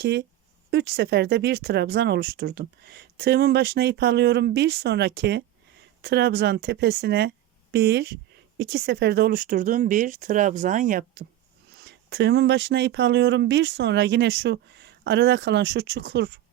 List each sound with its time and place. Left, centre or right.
0.0 s speech: right
11.8 s speech: right